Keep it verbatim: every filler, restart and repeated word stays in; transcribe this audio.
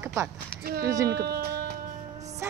Kapat. Gözlerini kapat. Sen.